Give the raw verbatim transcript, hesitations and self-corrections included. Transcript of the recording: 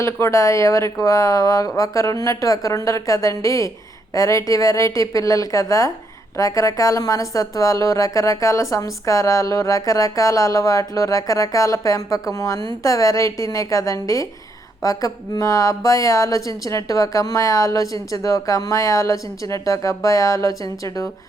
కూడా ఎవరికి ఒకరున్నట్టు ఒకరు ఉండరు కదండి. వెరైటీ వెరైటీ పిల్లలు కదా. రకరకాల మనస్తత్వాలు, రకరకాల సంస్కారాలు, రకరకాల అలవాట్లు, రకరకాల పెంపకము, అంతా వెరైటీనే కదండి. ఒక అబ్బాయి ఆలోచించినట్టు ఒక అమ్మాయి ఆలోచించదు, ఒక అమ్మాయి ఆలోచించినట్టు ఒక అబ్బాయి ఆలోచించడు.